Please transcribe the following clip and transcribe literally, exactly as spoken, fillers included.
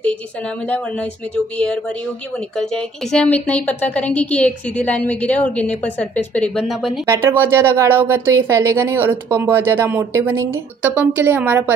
तेजी से ना मिलाएं, वरना इसमें जो भी एयर भरी होगी वो निकल जाएगी। इसे हम इतना ही पतला करेंगे कि एक सीधी लाइन में गिरे और गिरने पर सरफेस पर रिबन ना बने। बैटर बहुत ज्यादा गाढ़ा होगा तो ये फैलेगा नहीं और उत्तपम बहुत ज्यादा मोटे बनेंगे। उत्तपम के लिए हमारा।